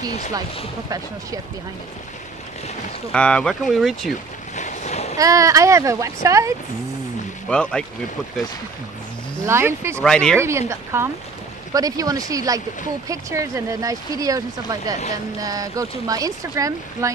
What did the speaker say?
She's like the professional chef behind it. Cool. Where can we reach you? I have a website. Well, we put this right here. lionfishcaribbean.com. But if you want to see like the cool pictures and the nice videos and stuff like that, then go to my Instagram,